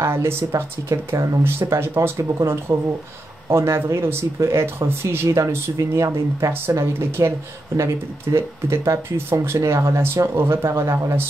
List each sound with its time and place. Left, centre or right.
0.0 s speech: right
1.4 s speech: right
6.8 s speech: right